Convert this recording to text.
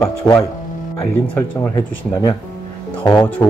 좋아요, 알림 설정을 해주신다면 더 좋은.